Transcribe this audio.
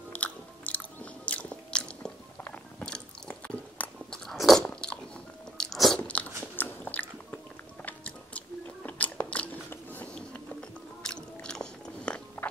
(no speech)